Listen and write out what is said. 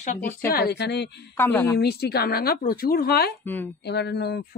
করছে। আর এখানে মিষ্টি কামরাঙা প্রচুর হয়। এবার।